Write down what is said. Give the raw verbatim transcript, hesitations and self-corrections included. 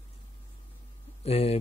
E,